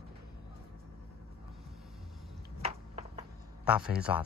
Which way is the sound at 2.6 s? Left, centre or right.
Centre.